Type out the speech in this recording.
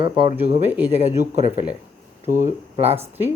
পাওয়ার যোগ হবে, এই জায়গায় যোগ করে ফেলে 2 + 3।